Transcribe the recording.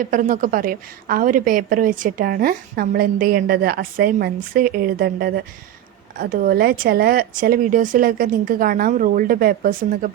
Paper എന്നൊക്കെ പറയും. ആ ഒരു പേപ്പർ വെച്ചിട്ടാണ് നമ്മൾ എന്ത് ചെയ്യേണ്ടത്, അസൈൻമെൻറ്റ്സ് എഴുതേണ്ടത്. അതുപോലെ ചില ചില വീഡിയോസിലൊക്കെ നിങ്ങൾക്ക് കാണാം റൂൾഡ് പേപ്പേഴ്സ് എന്നൊക്കെ.